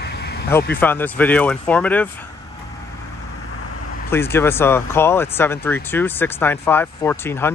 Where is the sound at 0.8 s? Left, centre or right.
Centre.